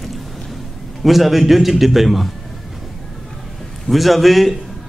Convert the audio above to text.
Vous avez deux types de paiement. Vous avez